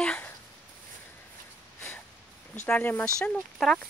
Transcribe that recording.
Ждали машину, трактор.